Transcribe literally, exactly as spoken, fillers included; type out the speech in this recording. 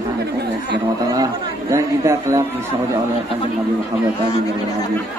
Allah Subhanahu wa taala dan kita kelak disambut oleh Kanjeng Nabi Muhammad. Amin ya rabbal alamin.